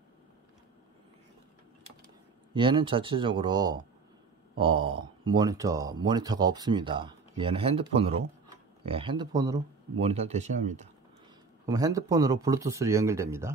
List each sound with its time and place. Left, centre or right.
2.5 s speech: centre
11.6 s speech: centre